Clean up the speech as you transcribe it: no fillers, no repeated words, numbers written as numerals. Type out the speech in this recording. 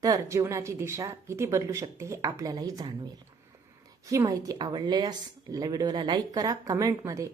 तर जीवनाची दिशा किती बदलू शकते हे आपल्यालाही जाणवेल. ही माहिती आवडल्यास व्हिडिओला लाईक करा, कमेंटमध्ये.